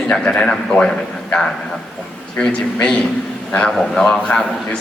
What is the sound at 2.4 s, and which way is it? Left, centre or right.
Speech, centre.